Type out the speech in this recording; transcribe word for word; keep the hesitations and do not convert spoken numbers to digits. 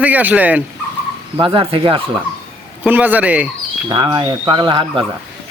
থেকে আসলেন? বাজার থেকে আসলাম। কোন বাজারে? ধামাইয়ের পাগলাহাট বাজার।